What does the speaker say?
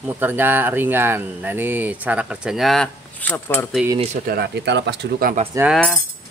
Muternya ringan. Nah, ini cara kerjanya seperti ini saudara. Kita lepas dulu kampasnya.